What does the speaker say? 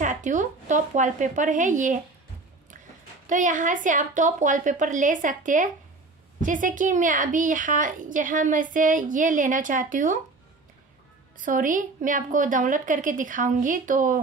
चाहती हूँ, top wallpaper है ये। तो यहाँ से आप टॉप वॉलपेपर ले सकते हैं। जैसे कि मैं अभी यहाँ में से ये लेना चाहती हूँ, सॉरी मैं आपको डाउनलोड करके दिखाऊंगी। तो।